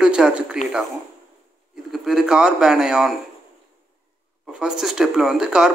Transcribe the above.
Charge create ஆகும். இதுக்கு பேர் கார்பானயான். இப்போ ஃபஸ்ட்டு ஸ்டெப்பில் வந்து.